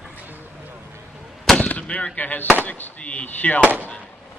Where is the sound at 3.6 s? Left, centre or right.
Right.